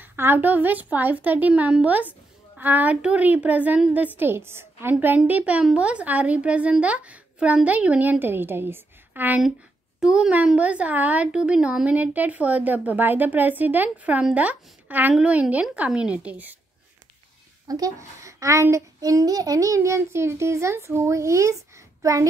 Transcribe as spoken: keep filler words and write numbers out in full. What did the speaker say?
Out of which five thirty members are to represent the states and twenty members are represent the from the union territories, and two members are to be nominated for the by the president from the Anglo-Indian communities. Okay, and India, any Indian citizens who is twenty.